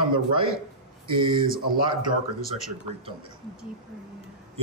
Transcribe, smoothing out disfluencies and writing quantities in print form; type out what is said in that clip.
On the right is a lot darker. This is actually a great thumbnail. Deeper, yeah.